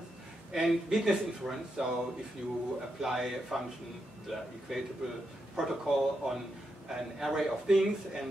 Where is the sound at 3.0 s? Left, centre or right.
Centre.